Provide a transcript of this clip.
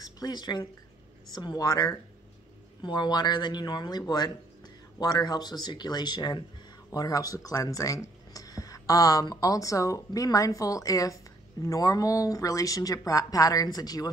Please drink some water, more water than you normally would. Water helps with circulation. Water helps with cleansing. Also, be mindful if normal relationship patterns that you have